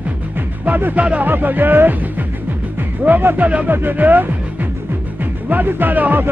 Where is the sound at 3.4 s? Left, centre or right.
Right.